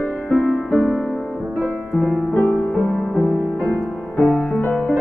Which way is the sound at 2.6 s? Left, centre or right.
Left.